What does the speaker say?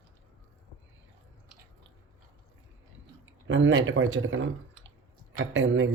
നന്നായിട്ട് കുഴച്ചെടുക്കണം, കട്ടയൊന്നും.